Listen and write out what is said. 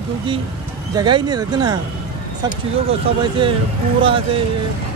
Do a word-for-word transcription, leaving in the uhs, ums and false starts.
क्योंकि जगह ही नहीं रहती ना सब चीज़ों को, सब ऐसे पूरा ऐसे।